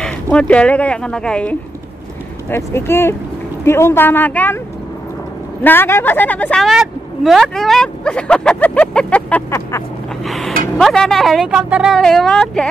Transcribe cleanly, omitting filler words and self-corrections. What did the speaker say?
Modelnya kayak ngono kae. Wes iki diumpamakan. Nah, kayak pas ana pesawat, buat lewat pesawat. Pas ana helikopter lewat.